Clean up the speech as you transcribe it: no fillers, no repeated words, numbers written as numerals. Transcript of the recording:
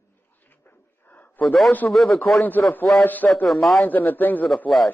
For those who live according to the flesh set their minds on the things of the flesh.